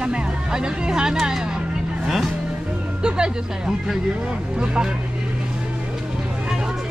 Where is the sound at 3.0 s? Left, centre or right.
Centre.